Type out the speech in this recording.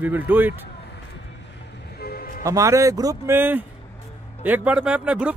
We will do it. हमारे group में एक बार मैं अपने ग्रुप।